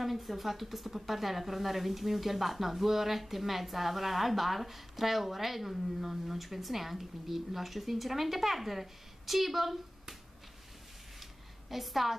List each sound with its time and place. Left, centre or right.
0.0 s speech: centre
11.7 s speech: centre